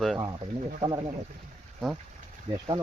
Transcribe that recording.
ആ, അപ്പം പിന്നെ വിശക്കാൻ തുടങ്ങിയപ്പോൾ. ആ? വിശക്കാൻ.